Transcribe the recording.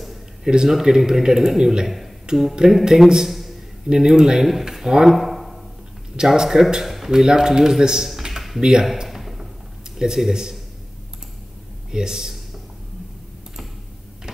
It is not getting printed in a new line. To print things in a new line on JavaScript, we'll have to use this BR. Let's see this. Yes.